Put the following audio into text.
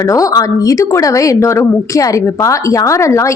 and இது கூடவே இன்னொரு முக்கிய அறிவிப்பா, யாரெல்லாம்